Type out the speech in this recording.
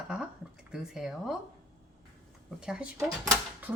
이렇게 넣으세요. 이렇게 하시고.